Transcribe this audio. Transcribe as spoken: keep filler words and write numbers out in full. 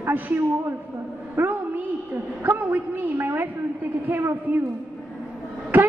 A she-wolf. Raw meat. Come with me, my wife will take care of you. Can